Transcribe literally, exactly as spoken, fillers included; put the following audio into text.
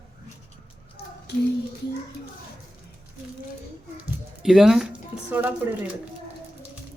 ಇದೇನೆ? ಸೋಡಾ ಪುಡಿ ರೀ ಇದಕ್ಕೆ.